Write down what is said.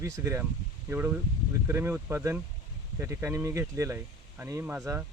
20 gram एवढं विक्रमी उत्पादन त्या ठिकाणी मी घेतलेलं आहे आणि माझा.